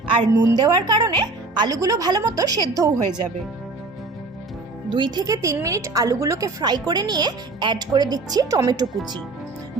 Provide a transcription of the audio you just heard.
আর নুন দেওয়ার কারণে আলুগুলো ভালো মতো সেদ্ধও হয়ে যাবে। 2 থেকে 3 মিনিট আলুগুলোকে ফ্রাই করে নিয়ে অ্যাড করে দিচ্ছি টমেটো কুচি।